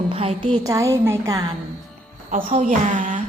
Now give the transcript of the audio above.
นไพรตี้ใจ๊ในก๋านเอาเข้ายา